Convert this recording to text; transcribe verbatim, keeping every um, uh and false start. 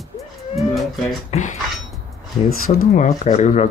Não, cara. Eu sou do mal, cara. Eu jogo.